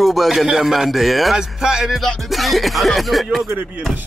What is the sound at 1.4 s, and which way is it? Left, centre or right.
Speech, centre.